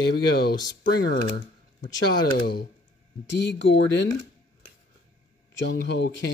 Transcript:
Here we go. Springer, Machado, D. Gordon, Jung Ho Kang.